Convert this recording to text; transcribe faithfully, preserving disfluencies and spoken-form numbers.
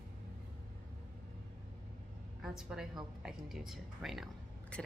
That's what I hope I can do to right now, today.